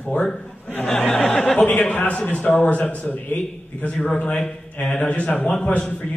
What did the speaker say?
Ford. Hope you get casted in Star Wars Episode 8 because of your broken leg. And I just have one question for you.